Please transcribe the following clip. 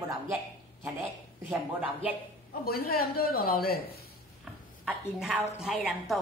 无闹热，晓得？嫌无闹热。啊，无𪜶海南岛大闹热。啊，𪜶海南岛。